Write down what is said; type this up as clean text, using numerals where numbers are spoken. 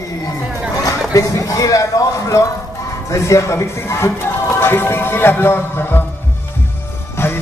Bixby Gila, no, Blond. No es cierto, Bixby Gila Blond, perdón. Ahí.